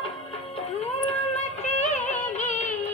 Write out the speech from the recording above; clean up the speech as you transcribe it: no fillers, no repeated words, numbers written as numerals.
धूम मचेगी।